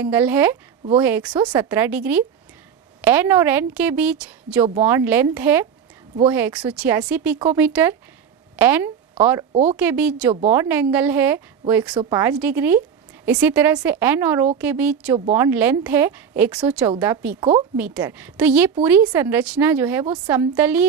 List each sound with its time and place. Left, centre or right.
0.0 s speech: centre
9.5 s speech: right
9.8 s speech: centre